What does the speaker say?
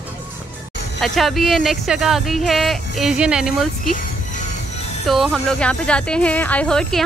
अच्छा, अभी ये नेक्स्ट जगह आ गई है एशियन एनिमल्स की, तो हम लोग यहाँ पे जाते हैं। I heard कि।